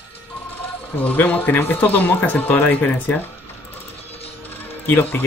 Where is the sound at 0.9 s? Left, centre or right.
Left.